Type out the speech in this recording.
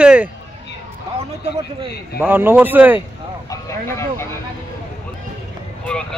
52 পড়ছে।